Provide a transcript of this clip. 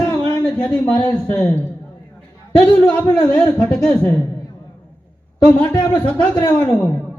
વાળાને જેથી મારે છે તેનું આપણને વેર ખટકે છે, તો માટે આપણે સતર્ક રહેવાનું.